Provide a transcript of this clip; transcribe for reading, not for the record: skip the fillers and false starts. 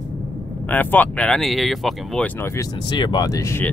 Man, fuck that. I need to hear your fucking voice. No, if you're sincere about this shit.